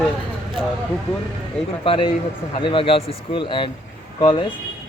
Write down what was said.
পুকুর, এই পারেই হচ্ছে Halima girls school and college.